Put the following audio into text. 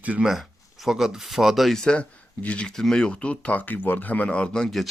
Geciktirme. Fakat fa'da ise geciktirme yoktu. Takip vardı. Hemen ardından geç.